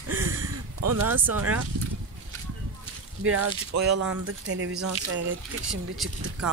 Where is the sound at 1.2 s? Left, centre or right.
Right.